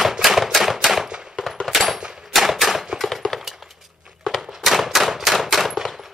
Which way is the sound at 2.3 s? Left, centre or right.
Centre.